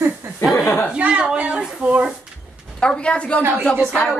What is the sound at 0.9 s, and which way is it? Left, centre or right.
Speech, right.